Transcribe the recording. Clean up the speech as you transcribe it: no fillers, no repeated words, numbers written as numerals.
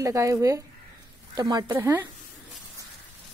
लगाए हुए टमाटर हैं।